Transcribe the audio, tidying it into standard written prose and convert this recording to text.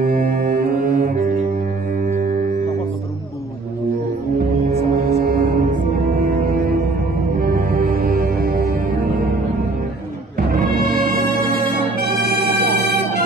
Ma qua per un buco.